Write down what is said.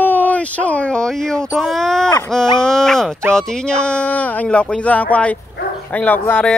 Ôi trời ơi, yêu quá. Chờ tí nhá, anh Lộc anh ra quay. Anh Lộc ra đây.